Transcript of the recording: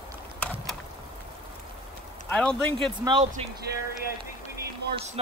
I don't think it's melting, Jerry. I think we need more snow.